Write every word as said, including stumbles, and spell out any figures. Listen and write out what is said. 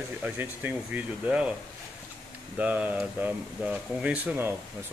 A gente tem o vídeo dela da, da, da convencional. Nós